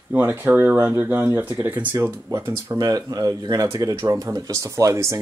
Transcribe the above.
You want to carry around your gun, you have to get a concealed weapons permit. You're going to have to get a drone permit just to fly these things.